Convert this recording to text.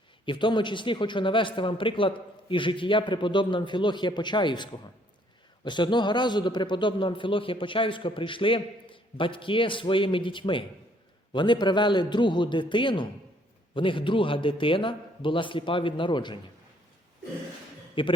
І в тому числі хочу навести вам приклад із життя преподобного Амфілохія Почаївського. Ось одного разу до преподобного Амфілохія Почаївського прийшли батьки своїми дітьми. Вони привели другу дитину, в них друга дитина була сліпа від народження. І